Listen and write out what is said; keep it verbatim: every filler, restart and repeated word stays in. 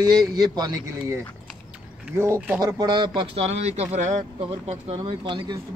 ये ये पानी के लिए। यो कवर पड़ा है, पाकिस्तान में भी कवर है, कवर पाकिस्तान में भी पानी के।